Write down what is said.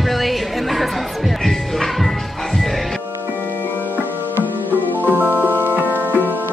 Really in the Christmas spirit.